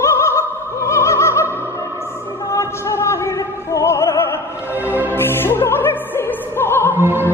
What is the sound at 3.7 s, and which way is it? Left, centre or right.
Opera, left.